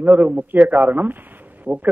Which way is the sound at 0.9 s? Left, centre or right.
Right.